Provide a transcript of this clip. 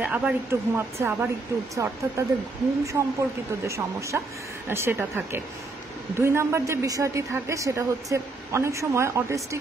আবার একটু ঘুমাচ্ছে, আবার একটু উঠছে, অর্থাৎ তাদের ঘুম সম্পর্কিত যে সমস্যা সেটা থাকে। 2 নাম্বার যে বিষয়টি থাকে সেটা হচ্ছে অনেক সময় অটিস্টিক